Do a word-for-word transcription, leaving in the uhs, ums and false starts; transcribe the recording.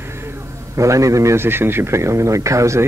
Well, any of the musicians you pick, I mean, like Cozy.